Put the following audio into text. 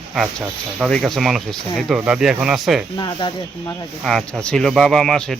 আচ্ছা আচ্ছা, দাদির কাছে মানুষ এসেছেন, এই তো। দাদি এখন আছে? না, দাদি এখন মারা গেছে। আচ্ছা, ছিল বাবা মা, সে।